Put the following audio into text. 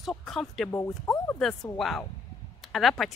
So comfortable with all this wow. At that particular